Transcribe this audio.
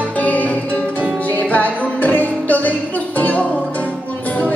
Llevan un resto de ilusión, un sueño.